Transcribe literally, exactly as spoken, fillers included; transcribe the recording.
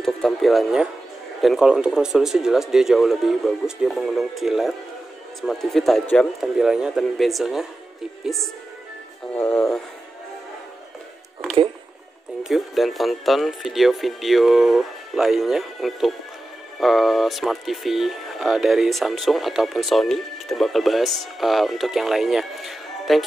Untuk tampilannya. Dan kalau untuk resolusi jelas dia jauh lebih bagus, dia mengandung Q L E D, Smart T V tajam tampilannya dan bezelnya tipis. Uh, Oke, thank you, dan tonton video-video lainnya untuk uh, Smart T V uh, dari Samsung ataupun Sony. Kita bakal bahas uh, untuk yang lainnya. Thank you.